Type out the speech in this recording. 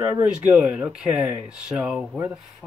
Strawberry's good. Okay, so where the fuck?